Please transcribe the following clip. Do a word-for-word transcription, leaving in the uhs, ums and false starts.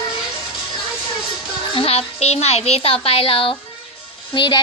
นะคะปีใหม่ปีต่อไปเรา มีได